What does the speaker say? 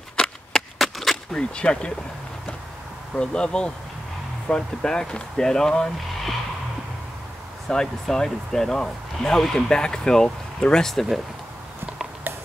Recheck it for a level. Front to back is dead on. Side to side is dead on. Now we can backfill the rest of it.